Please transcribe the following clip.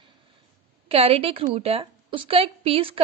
Carat एक root है, उसका एक पीस।